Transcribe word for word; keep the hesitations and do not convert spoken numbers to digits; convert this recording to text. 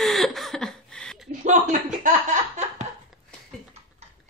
Oh my god.